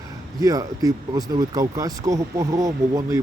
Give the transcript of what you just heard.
Є тип різновид кавказького погрому, вони.